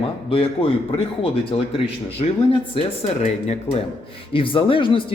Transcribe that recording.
До якої приходить електричне живлення, це середня клема. І в залежності